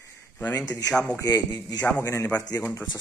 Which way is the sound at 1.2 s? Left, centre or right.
Left.